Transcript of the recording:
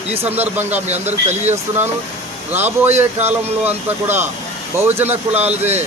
ఈ సందర్భంగా మీ అందరికీ తెలియజేస్తున్నాను. రాబోయే కాలంలో అంతా కూడా బహుజన కులాలదే.